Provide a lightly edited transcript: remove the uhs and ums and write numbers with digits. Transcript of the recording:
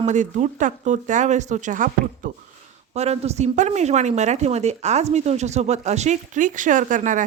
मध्ये दूध टाकतो त्यावेळेस तो चहा फुटतो. परंतु सिंपल मेजवानी मराठीमध्ये आज मी तुमच्यासोबत अशी एक ट्रिक शेअर करणार आहे.